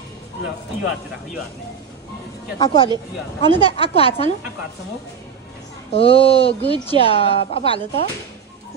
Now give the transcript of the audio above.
ल, यो हात राख, यो हातले। आएको हाल्यो। अनु त आएको हात सानो। आएको हात समाउ। हो, गुड जब। अब हाल त।